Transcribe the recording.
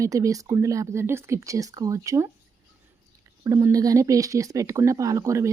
అయితే వేసుకోండి, లేకపోతే స్కిప్ చేసుకోవచ్చు. ఇప్పుడు ముందుగానే పేస్ట్ చేసి పెట్టుకున్న పాలకూర.